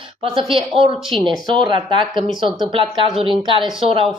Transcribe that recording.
Poate să fie oricine, sora ta, că mi s-au întâmplat cazuri în care sora au